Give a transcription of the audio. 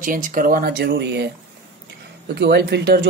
change करवाना ज़रूरी है, क्योंकि ऑयल फिल्टर जो